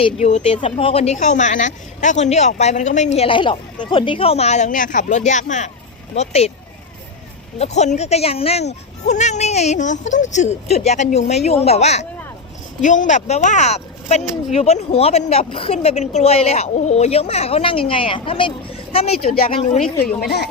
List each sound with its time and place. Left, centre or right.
0.0 s speech: left
7.6 s speech: left
20.2 s a woman's voice: left